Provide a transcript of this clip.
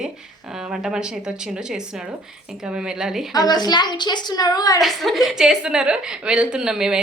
వంట మనిషి అయితే వచ్చిండు, చేస్తున్నాడు. ఇంకా మేము వెళ్ళాలి. స్లాంగ్ చేస్తున్నారు. చేస్తున్నారు, వెళ్తున్నాం మేము.